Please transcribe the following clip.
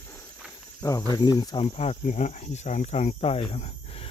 ก็แผ่นดินสามภาคนะฮะอีสานกลางใต้ครับ